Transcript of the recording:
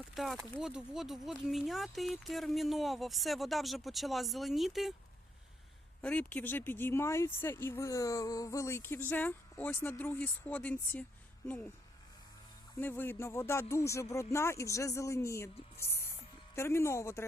Так, воду, воду, воду міняти терміново. Все, вода вже почала зеленіти. Рибки вже підіймаються і великі вже ось на другій сходинці. Ну, не видно, вода дуже брудна і вже зеленіє. Терміново треба.